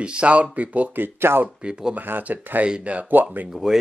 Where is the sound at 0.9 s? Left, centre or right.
Right.